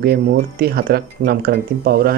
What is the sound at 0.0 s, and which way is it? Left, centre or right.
Speech, right.